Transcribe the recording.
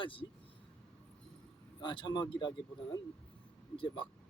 자막이라기보다는 이제 막.